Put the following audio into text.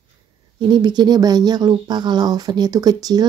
Ini bikinnya banyak, lupa kalau ovennya tuh kecil.